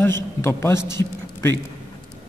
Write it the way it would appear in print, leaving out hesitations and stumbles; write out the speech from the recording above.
Dopage type P.